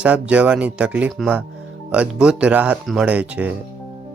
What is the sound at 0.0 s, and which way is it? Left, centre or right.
Speech, centre.